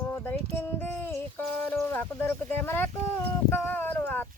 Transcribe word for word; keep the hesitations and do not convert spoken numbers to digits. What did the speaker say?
దొరికింది కోలు, వాకు దొరికితే మనకు కోలు.